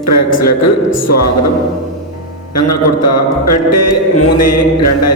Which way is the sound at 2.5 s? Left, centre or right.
Left.